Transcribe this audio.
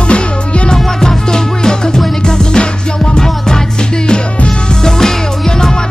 Real, you know I got the real, 'cause when it comes to lyrics, yo, I'm hard like steel. The real, you know I.